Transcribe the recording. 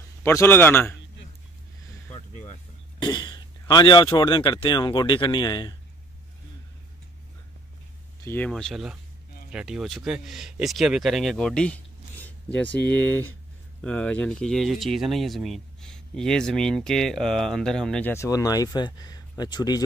परसों लगाना है। हाँ जी, आप छोड़ दें, करते हैं, हम गोडी करनी आए हैं। तो ये माशाल्लाह रेडी हो चुके हैं। इसकी अभी करेंगे गोडी। जैसे ये यानी कि ये जो चीज़ है ना, ये ज़मीन के अंदर हमने जैसे वो नाइफ़ है, छुरी जो।